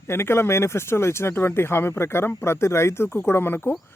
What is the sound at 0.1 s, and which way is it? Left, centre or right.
A man's voice, left.